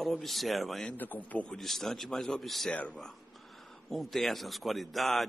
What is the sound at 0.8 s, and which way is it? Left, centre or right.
Speech, left.